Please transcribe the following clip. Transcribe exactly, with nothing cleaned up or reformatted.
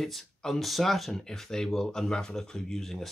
It's uncertain if they will unravel a clue using a